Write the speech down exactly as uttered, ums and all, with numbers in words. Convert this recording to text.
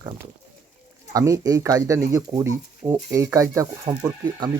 আক্রান্ত। আমি এই কাজটা নিজে করি ও এই কাজটা সম্পর্কে আমি।